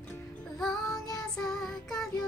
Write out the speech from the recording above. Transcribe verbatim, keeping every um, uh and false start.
Long as I got your.